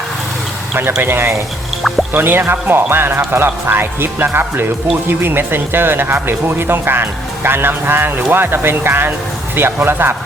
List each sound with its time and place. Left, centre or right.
0.7 s speech: right